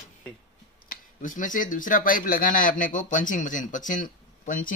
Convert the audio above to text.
उसमें से दूसरा पाइप लगाना है अपने को पंचिंग मशीन।